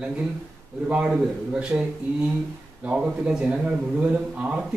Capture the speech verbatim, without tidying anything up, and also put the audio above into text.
അല്ലെങ്കിൽ ഒരുപാട് പേർ, ഒരുപക്ഷെ ഈ ലോകത്തിലെ ജനങ്ങൾ മുഴുവനും ആർത്തി.